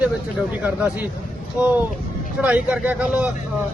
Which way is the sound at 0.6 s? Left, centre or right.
Centre.